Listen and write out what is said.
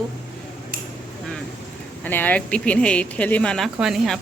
અને આ એક ટિફિન હે, એ ઠેલીમાં નાખવાની.